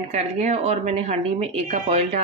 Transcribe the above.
कर लिया है और मैंने हांडी में 1 कप ऑयल डाल।